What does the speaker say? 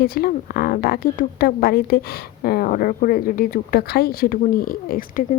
খেয়েছিলাম। আর বাকি টুকটাক বাড়িতে অর্ডার করে যদি টুকটাক খাই সেটুকুনি এক্সট্রা।